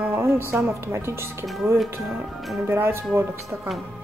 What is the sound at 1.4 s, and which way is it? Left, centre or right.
Speech, centre.